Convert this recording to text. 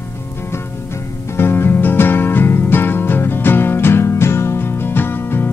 (no speech)